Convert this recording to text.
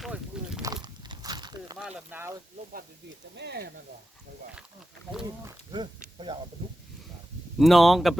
โอ้ย มื้ออื่นตื่นมาแล้วหนาว ลมพัดบีดๆ แต่แม่มันว่า เขาอยากเอาปลาดุก หนองก็เป